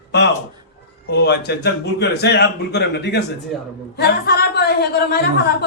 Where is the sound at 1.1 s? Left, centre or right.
Left.